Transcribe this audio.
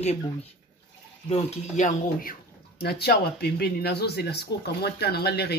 Boye. Donc yango oyo natiawa pembeni, nazozela sikoyo kamwa ta na nga lere.